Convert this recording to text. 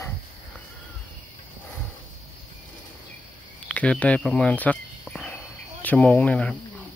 เกิดได้ประมาณสัก ชั่วโมงนึงนะครับ